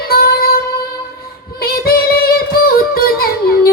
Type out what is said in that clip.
മിഥിലയിൽ പൂത്തുലഞ്ഞു.